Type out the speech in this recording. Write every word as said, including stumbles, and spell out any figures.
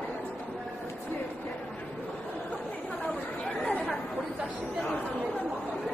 옛날에 한 보리자 십몇 년 전에.